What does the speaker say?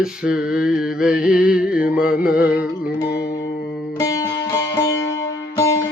Söyleyeyim anam.